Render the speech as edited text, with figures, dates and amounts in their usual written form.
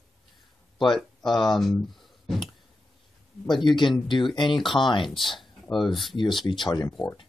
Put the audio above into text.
But you can do any kinds of USB charging port.